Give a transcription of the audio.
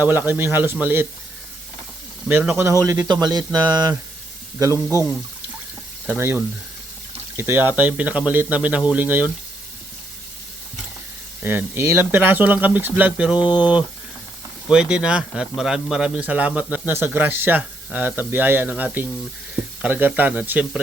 Wala kaming halos maliit. Meron ako nahuli dito maliit na galunggong. Sana yun. Ito yata yung pinakamaliit namin nahuli ngayon. Ayan. Ilang piraso lang kami vlog pero pwede na. At maraming maraming salamat na sa grasya at ang biyaya ng ating karagatan. At syempre,